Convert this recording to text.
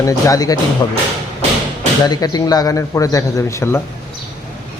মানে জালি কাটিং হবে, জালি কাটিং লাগানোর পরে দেখা যাবে ইনশাল্লাহ।